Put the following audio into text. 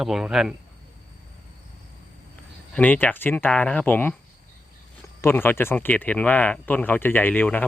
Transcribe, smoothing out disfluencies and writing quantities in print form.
ครับผมทุกท่าน อันนี้จากชิ้นตานะครับผม ต้นเขาจะสังเกตเห็นว่าต้นเขาจะใหญ่เร็วนะครับ